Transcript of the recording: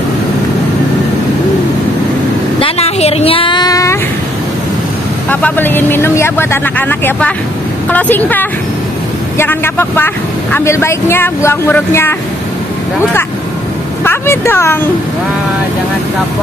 Dan akhirnya Papa beliin minum ya buat anak-anak ya, Pak. Closing, Pak. Jangan kapok, Pak. Ambil baiknya, buang buruknya. Buka. Pamit dong. Wah, jangan kapok.